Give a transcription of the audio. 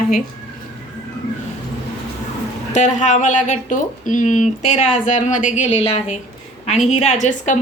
आहे. तर हा मला गट्टू 13,000मध्ये गेलेला आहे आणि ही राजस.